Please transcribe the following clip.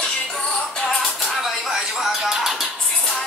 Vai, vai devagar.